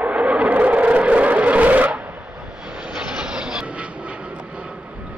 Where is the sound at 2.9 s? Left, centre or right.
Centre.